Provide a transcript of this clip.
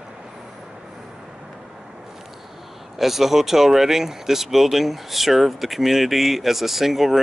As the Hotel Reading, this building served the community as a single room.